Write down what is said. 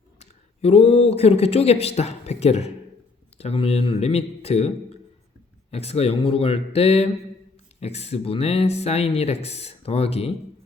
요렇게 요렇게 쪼갭시다. 100개를. 자, 그러면 얘는 limit x가 0으로 갈 때 x분의 sin 1x 더하기.